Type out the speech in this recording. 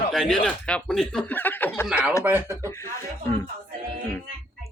ใจเย็นนะ ครับ มันนี่ มันหนาวลงไป อืม